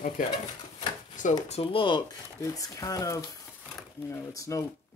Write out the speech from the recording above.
Okay, so to look, it's kind of, you know, it's no,